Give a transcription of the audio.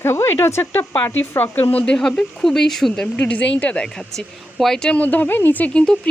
দেখাবো। এটা হচ্ছে একটা পার্টি ফ্রকের মধ্যে হবে, খুবই সুন্দর। একটু ডিজাইনটা দেখাচ্ছি, হোয়াইটের মধ্যে হবে, নিচে কিন্তু।